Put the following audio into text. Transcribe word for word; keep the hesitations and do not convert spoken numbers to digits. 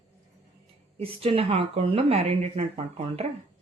ಇಷ್ಟನ್ನು ಹಾಕ್ಕೊಂಡು ಮ್ಯಾರಿನೇಟ್ ಮಾಡಿಕೊಂಡ್ರೆ.